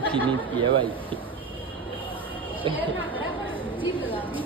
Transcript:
की नींद की है भाई।